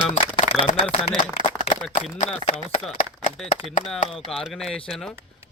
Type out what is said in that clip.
Runners అనే ఒక చిన్న సంస్థ, అంటే చిన్న ఒక ఆర్గనైజేషను.